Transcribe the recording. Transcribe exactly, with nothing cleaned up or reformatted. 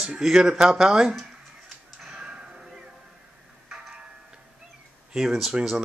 You good at pow-powing? He even swings on the